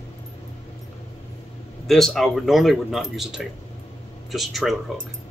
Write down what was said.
This, I would normally would not use a tail, just a trailer hook.